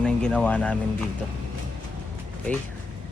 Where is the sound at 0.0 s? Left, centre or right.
Centre.